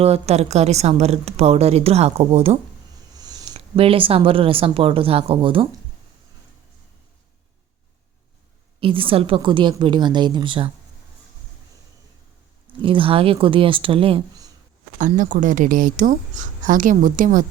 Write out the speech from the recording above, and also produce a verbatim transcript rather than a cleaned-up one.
ತರಕಾರಿ ಸಾಂಬಾರು ಪೌಡರ್ ಇದ್ದರೂ ಹಾಕೋಬೋದು, ಬೇಳೆ ಸಾಂಬಾರು ರಸಂ ಪೌಡ್ರದ್ದು ಹಾಕೋಬೋದು. ಇದು ಸ್ವಲ್ಪ ಕುದಿಯೋಕೆ ಬಿಡಿ ಒಂದು ಐದು ನಿಮಿಷ. ಇದು ಹಾಗೆ ಕುದಿಯೋಷ್ಟರಲ್ಲಿ ಅನ್ನ ಕೂಡ ರೆಡಿ ಆಯಿತು. ಹಾಗೆ ಮುದ್ದೆ ಮತ್ತು.